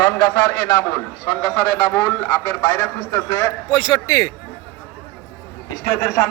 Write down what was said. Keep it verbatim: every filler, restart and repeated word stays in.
সনগাছার এনামুল, সনগাছার এনামুল আপনার বাইরে খুঁজতেছে। পঁয়ষট্টি। স্টেজের সামনে।